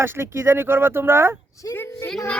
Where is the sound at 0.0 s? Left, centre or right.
Right.